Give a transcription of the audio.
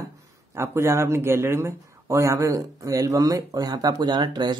आपको जाना अपनी गैलरी में और यहाँ पे एल्बम में, और यहाँ पे आपको जाना ट्रैश।